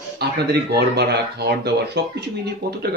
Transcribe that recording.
আপনাদের এই ঘর ভাড়া, খাওয়ার দাওয়ার সবকিছু মিলিয়ে কত টাকা?